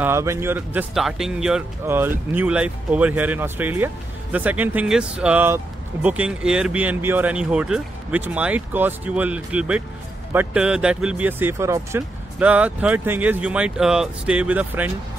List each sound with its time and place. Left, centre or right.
0.0 s speech: centre